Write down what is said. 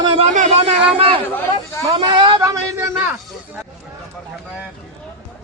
বামে বামে বামে বামে বামে বামে না।